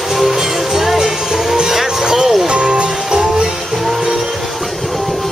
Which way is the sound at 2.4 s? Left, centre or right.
Right.